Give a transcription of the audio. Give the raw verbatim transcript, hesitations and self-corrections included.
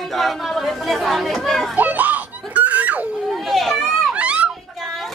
Da.